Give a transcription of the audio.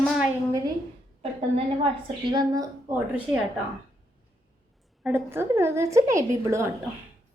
ആയെങ്കിൽ പെട്ടെന്ന് തന്നെ വാട്സപ്പിൽ വന്ന് ഓർഡർ ചെയ്യാം കേട്ടോ. അടുത്തത് വരുന്നത് വെച്ചാൽ നേവി ബ്ലൂ ആണ് കേട്ടോ.